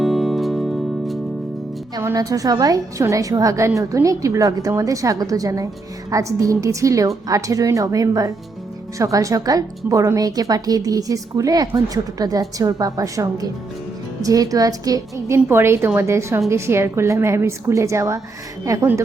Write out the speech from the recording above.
কেমন আছো সবাই? সোনাই সোহাগার নতুন একটি ব্লগে তোমাদের স্বাগত জানাই। আজ দিনটি ছিল 18ই নভেম্বর। সকাল সকাল বড় মেয়েকে পাঠিয়ে দিয়েছি স্কুলে, এখন ছোটটা যাচ্ছে ওর পাপার সঙ্গে। যেহেতু আজকে একদিন পরেই তোমাদের সঙ্গে শেয়ার করলাম আমি স্কুলে যাওয়া, এখন তো।